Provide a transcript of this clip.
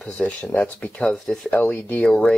position. That's because this LED array